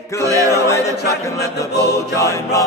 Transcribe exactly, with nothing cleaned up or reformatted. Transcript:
Clear away the track and let the bull join run.